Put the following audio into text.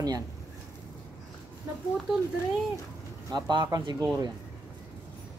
Yan. Naputol, Dre. Napakan siguro yan.